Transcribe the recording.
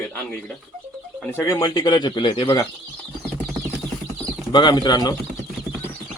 आण इकडं. आणि सगळे मल्टी कलरचे पिलं आहेत. हे बघा, बघा मित्रांनो.